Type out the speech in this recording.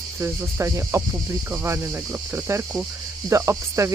Zostanie opublikowany na Globetrotterku. Do obstawienia.